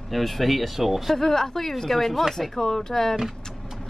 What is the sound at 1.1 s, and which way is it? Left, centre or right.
Speech, centre.